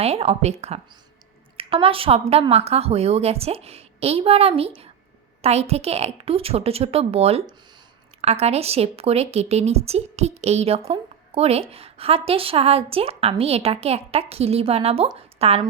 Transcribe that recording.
অপেক্ষা। আমার সবটা মাখা হয়েও গেছে। এইবার আমি তাই থেকে একটু ছোট ছোট বল আকারে শেপ করে কেটে নিচ্ছি। ঠিক এই রকম করে হাতের সাহায্যে আমি এটাকে একটা খিলি বানাবো। তার।